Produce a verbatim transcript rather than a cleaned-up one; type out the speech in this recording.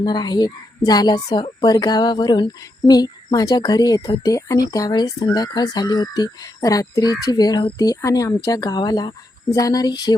आहे. झालं असं, परगावावरून मी माझ्या घरी येत होते आणि त्यावेळेस संध्याकाळ झाली होती, रात्रीची वेळ होती आणि आमच्या गावाला जाणारी शेव.